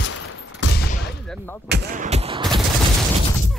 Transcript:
Der er ikke en anden meget på.